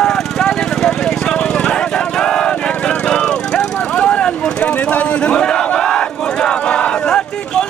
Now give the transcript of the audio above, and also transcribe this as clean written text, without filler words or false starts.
हेमंत सोरेन मुर्दाबाद, मुर्दाबाद, मुर्दाबाद। लाठी।